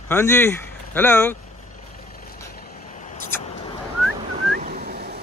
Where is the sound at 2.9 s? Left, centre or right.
Centre.